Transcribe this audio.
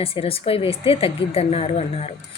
శిరస్సుపై వేస్తే తగ్గిద్దన్నారు అన్నారు.